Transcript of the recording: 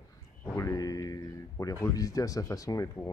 pour les revisiter à sa façon et pour